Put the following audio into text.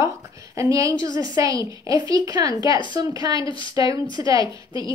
And the angels are saying, if you can, get some kind of stone today that you